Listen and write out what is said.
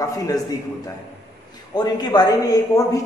काफी नजदीक होता है। और इनके बारे में एक और भी।